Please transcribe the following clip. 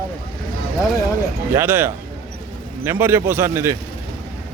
Yadaiah. Number చెప్పు sir నీది.